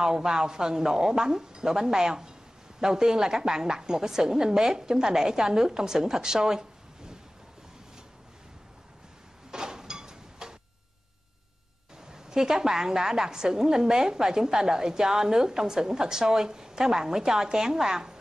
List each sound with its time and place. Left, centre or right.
0.0 s a woman's voice: centre
9.5 s a sound: centre
12.1 s a woman's voice: centre